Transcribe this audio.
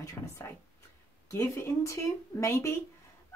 I trying to say? Give into, maybe?